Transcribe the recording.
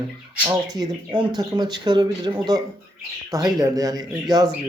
6, 7, 10 takıma çıkarabilirim. O da daha ileride, yani yaz gibi.